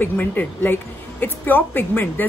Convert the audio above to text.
Pigmented, like it's pure pigment.